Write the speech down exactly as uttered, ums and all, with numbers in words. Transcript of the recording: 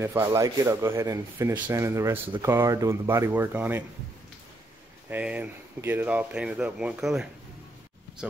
If I like it, I'll go ahead and finish sanding the rest of the car, doing the body work on it, and get it all painted up one color. So.